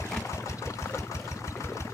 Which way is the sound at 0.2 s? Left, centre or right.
Left.